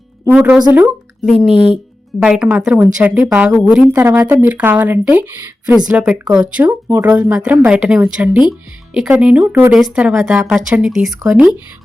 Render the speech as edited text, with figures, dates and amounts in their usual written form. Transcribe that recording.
3 రోజులు దీన్ని బయట మాత్రం ఉంచండి. బాగా ఊరిన తర్వాత మీరు కావాలంటే ఫ్రిడ్జ్లో పెట్టుకోవచ్చు. 3 రోజులు మాత్రం బయటనే ఉంచండి. ఇక నేను 2 డేస్ తర్వాత పచ్చడిని తీసుకొని